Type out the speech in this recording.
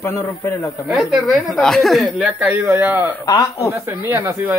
Para no romperle la camisa. Este René también le ha caído allá una semilla nacida.